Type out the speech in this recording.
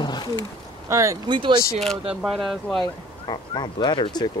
All right, lead the way, Sierra, with that bright ass light. My bladder tickled.